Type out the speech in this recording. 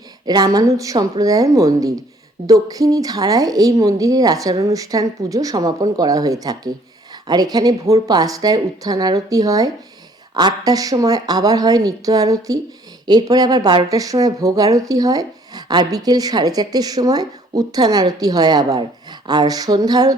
রামানুজ সম্প্রদায়ের মন্দির। দক্ষিণী ধারায় এই মন্দিরের আচার অনুষ্ঠান পুজো সমাপন করা হয়ে থাকে। আর এখানে ভোর 5টায় উত্থান আরতি হয়, 8টার সময় আবার হয় নিত্য আরতি, এরপরে আবার 12টার সময় ভোগ আরতি হয়, আর বিকেল 4:30-এর সময় উত্থান আরতি হয় আবার। আর সন্ধ্যা।